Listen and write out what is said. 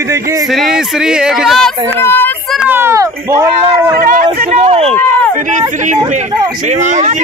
देखिए श्री श्री एक मोहल्ला सुनो, श्री श्री।